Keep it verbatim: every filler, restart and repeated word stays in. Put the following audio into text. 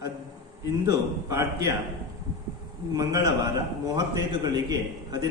ಇಂದು ಪಾಡ್ಯ ಮಂಗಳವಾರ ಮೂವತ್ತೈದು ಗಳಿಗೆ.